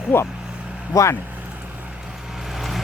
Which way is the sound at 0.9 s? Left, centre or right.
Left.